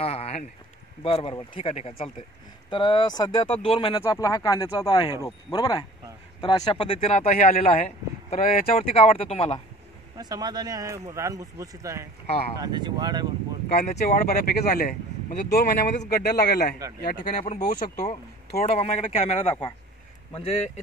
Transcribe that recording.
हां, बरं बरं बरं ठीक आहे, ठीक आहे, चालतंय. तर सध्या आता 2 महिन्याचा आपला हा कांद्याचा आता आहे रोप, बरोबर आहे? तर अशा पद्धतीनं आता हे आलेलं आहे. तर याच्यावरती काय वाटतं तुम्हाला? नाही, समाधानी आहे. रान भुसभुशीत आहे. हा हा कांद्याची वाढ आहे भरपूर. कांद्याची वाढ बऱ्यापैकी झाली आहे, म्हणजे 2 महिन्यामध्येच गड्ड्या लागलेला आहे. या ठिकाणी आपण बघू शकतो. थोडं मामा इकडे कॅमेरा दाखवा म्हणजे.